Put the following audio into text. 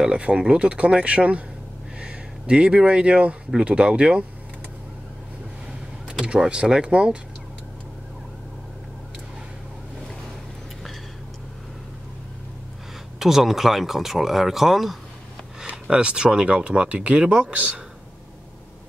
Telephone Bluetooth connection, DAB radio, Bluetooth audio, drive select mode. Two-zone climate control aircon, S-Tronic automatic gearbox.